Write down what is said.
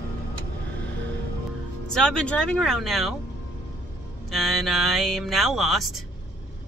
So I've been driving around now, and I am now lost.